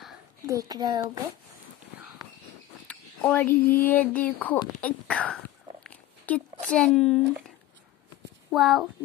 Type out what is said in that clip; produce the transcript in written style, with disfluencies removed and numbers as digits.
देख रहे होगे। और ये देखो एक किचन, वाओ।